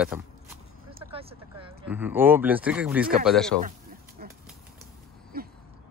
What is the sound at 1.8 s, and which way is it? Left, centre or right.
Speech, centre.